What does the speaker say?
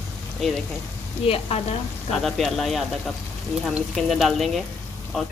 ये देखें, ये आधा प्याला या आधा कप ये हम इसके अंदर डाल देंगे। और।